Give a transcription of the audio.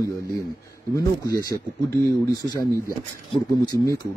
Your lane. Èmi náà kò ṣẹ̀ṣẹ̀ kúkú dé orí social media. Mo rò pé mo ti make.